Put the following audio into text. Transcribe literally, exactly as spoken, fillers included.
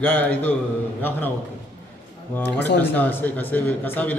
ಇದು ವಾಹನ ಹೋಗ್ತದೆ. ಒಣ ಕಸ, ಹಸೆ ಕಸ ಕಸ.